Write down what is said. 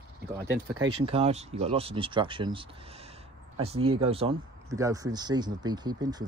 You've got identification cards, you've got lots of instructions. As the year goes on, we go through the season of beekeeping, through